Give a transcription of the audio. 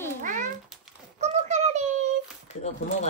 고모카라です. 그거 고모가.